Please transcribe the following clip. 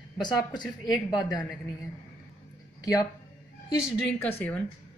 बस आपको सिर्फ एक बात ध्यान रखनी है कि आप इस ड्रिंक का सेवन।